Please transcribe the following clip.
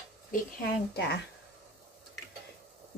พริกแห้งจ้ะ